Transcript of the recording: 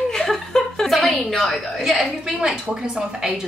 Someone you know though. Yeah, if you've been like talking to someone for ages.